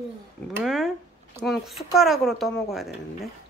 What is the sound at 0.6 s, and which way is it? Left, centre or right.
A woman's voice, centre.